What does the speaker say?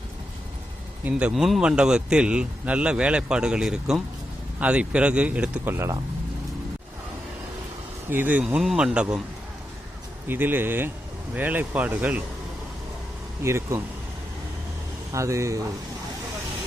இந்த முன் மண்டபத்தில் நல்ல வேலைப்பாடுகள் இருக்கும். அதை பிறகு எடுத்துக்கொள்ளலாம். இது முன் மண்டபம். இதிலே வேலைப்பாடுகள் இருக்கும். அது.